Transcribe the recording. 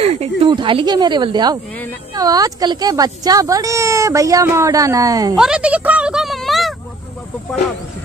तू उठा लीजिए मेरे बल आओ। आजकल के बच्चा बड़े भैया मॉडर्न है। अरे तो ये कहाँ होगा मम्मा?